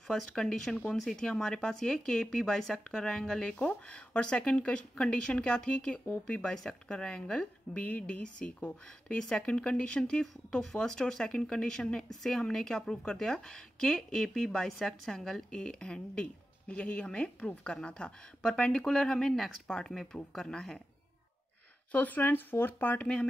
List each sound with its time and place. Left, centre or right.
0.1 s a woman's voice: centre
21.9 s speech: left